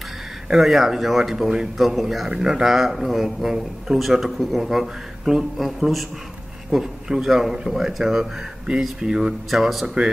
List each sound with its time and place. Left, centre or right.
0.5 s speech: centre
9.8 s speech: centre